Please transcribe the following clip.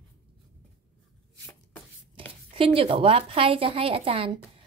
ขึ้นอยู่กับว่าไพ่จะให้อาจารย์